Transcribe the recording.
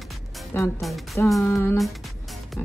Dun, dun, dun.